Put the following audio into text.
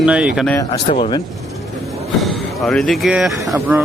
এখানে আসতে পারবেন। আর এদিকে আপনার।